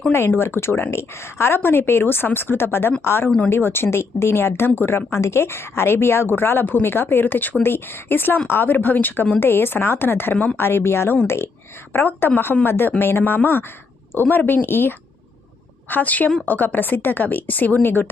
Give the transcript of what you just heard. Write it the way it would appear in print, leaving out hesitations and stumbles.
End వరకు చూడండి. Arab అనే పేరు సంస్కృత పదం ఆరవ్ నుండి వచ్చింది. దీని అర్థం గుర్రం. అందుకే అరేబియా గుర్రాల భూమిగా పేరు తెచ్చుకుంది. ఇస్లాం ఆవిర్భవించక ముందే సనాతన ధర్మం అరేబియాలో ఉంది. ప్రవక్త మహమ్మద్ మేనమామ ఉమర్ బిన్ ఈ హష్యం ఒక ప్రసిద్ధ కవి. శివుణ్ణి గుర్తు.